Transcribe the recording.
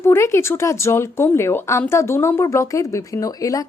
পুরে কিছুটা জল কমলেও আমতা ২ নম্বর ব্লকের বিভিন্ন এলাকা।